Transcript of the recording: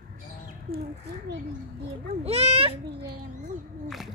എനിക്ക് വലിയതും ചെറിയതും ഉണ്ട്.